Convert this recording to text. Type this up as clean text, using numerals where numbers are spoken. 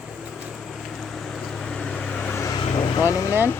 Kuhanin mo na yan.